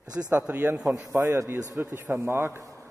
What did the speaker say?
Es ist Adrienne von Speyr, die es wirklich vermag,